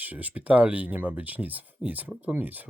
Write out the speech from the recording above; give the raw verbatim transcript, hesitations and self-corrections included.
szpitali, nie ma być nic, nic, to nic.